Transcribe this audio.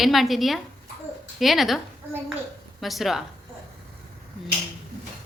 ಏನು ಮಾಡ್ತಿದೀಯಾ? ಏನದು? ಮೊಸರು.